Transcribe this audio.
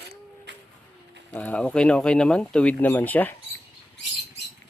Okay na okay naman, tuwid naman siya.